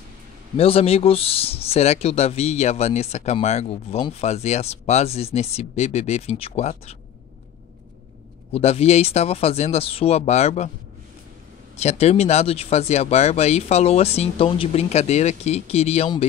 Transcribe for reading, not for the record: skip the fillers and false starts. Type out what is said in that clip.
Meus amigos, será que o Davi e a Wanessa Camargo vão fazer as pazes nesse BBB 24? O Davi aí estava fazendo a sua barba, tinha terminado de fazer a barba e falou assim em tom de brincadeira que queria um beijo.